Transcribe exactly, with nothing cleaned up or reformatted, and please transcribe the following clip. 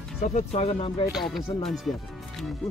सफेद सागर नाम का एक ऑपरेशन लॉन्च किया था।